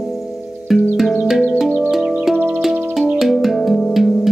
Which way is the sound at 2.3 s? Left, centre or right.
Right.